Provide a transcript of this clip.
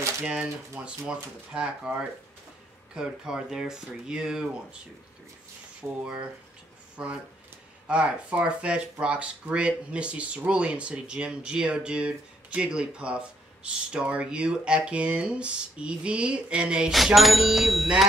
Again, once more for the pack art. Code card there for you. 1, 2, 3, 4 to the front. Alright, Farfetch'd, Brock's Grit, Misty Cerulean City Gym, Geodude, Jigglypuff, Staryu, Ekans, Eevee, and a shiny